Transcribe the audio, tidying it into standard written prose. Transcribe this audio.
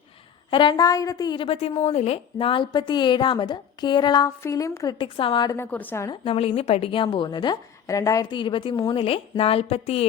2023-ലെ 47-ാമത് Kerala film critics അവാർഡിനെ കുറിച്ചാണ് നമ്മൾ ഇനി പഠിക്കാൻ പോകുന്നത്. 2023-ലെ 47.